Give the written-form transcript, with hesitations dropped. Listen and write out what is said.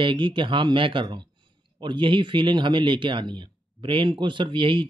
जाएगी कि हाँ मैं कर रहा हूँ। और यही फीलिंग हमें लेके आनी है। ब्रेन को सिर्फ यही।